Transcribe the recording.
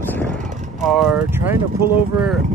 Are trying to pull over.